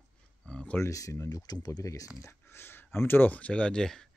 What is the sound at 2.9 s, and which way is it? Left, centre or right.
Speech, left.